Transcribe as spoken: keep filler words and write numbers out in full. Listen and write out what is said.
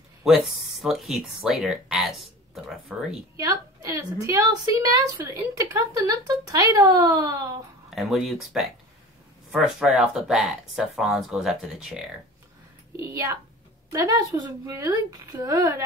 With Sl- Heath Slater as the referee. Yep, and it's mm-hmm. a T L C match for the Intercontinental title. And what do you expect? First, right off the bat, Seth Rollins goes after the chair. Yeah. That match was really good,